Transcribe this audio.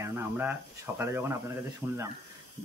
কেননা আমরা সকালে যখন আপনার কাছে শুনলাম।